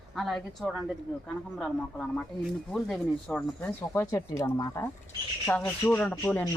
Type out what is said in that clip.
అలాగే చూడండి, ఇది కనకాంబరాల మొక్కలు అనమాట. ఇన్ని పూలు దిగినాయి చూడండి ఫ్రెండ్స్, ఒకే చెట్టు ఇది అనమాట. అసలు చూడండి పూలు ఎన్ని.